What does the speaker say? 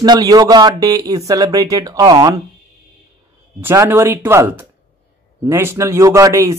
National Yoga Day is celebrated on January 12th. National Yoga Day is